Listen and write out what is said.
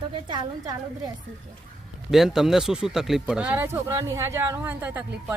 તો કે ચાલુ ને ચાલુ જ રહેશે કે. બેન, તમને શું શું તકલીફ પડે છે? મારા છોકરા નિહાળ જવાનું હોય ને તો તકલીફ પડે.